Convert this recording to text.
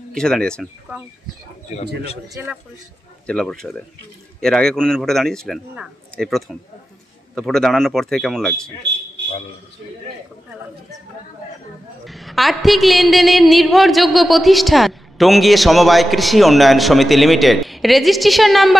কিসে দাঁড়িয়েছেন? জেলা পরিষদ। জেলা পরিষদে। এর আগে কোনোদিন ভোটে দাঁড়িয়েছিলেন? না। এই প্রথম। তো ভোটে দাঁড়ানোর পর থেকে কেমন লাগছে? খুব ভালো লাগছে। আর্থিক লেনদেনের নির্ভরযোগ্য প্রতিষ্ঠান টঙ্গী সমবায় কৃষি উন্নয়ন সমিতি limited. Registration number.